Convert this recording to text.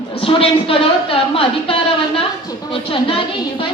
ಸ್ಟೂಡೆಂಟ್ಸ್ಗಳು ತಮ್ಮ ಅಧಿಕಾರವನ್ನ ಚೆನ್ನಾಗಿ.